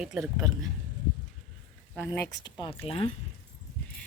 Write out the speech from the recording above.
ஹைட்டில் இருக்கு பாருங்கள். வாங்க நெக்ஸ்ட் பார்க்கலாம்.